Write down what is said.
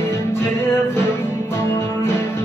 And evermore.